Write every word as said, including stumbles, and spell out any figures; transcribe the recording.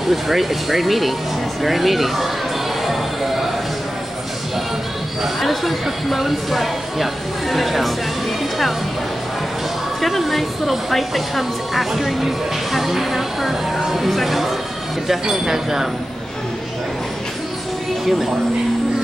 It's very, it's very meaty. Yes, very meaty. And this one's cooked low and slow. Yeah, you can tell. You can tell. It's got a nice little bite that comes after you have it in your mouth for a few seconds. It definitely has um, cumin.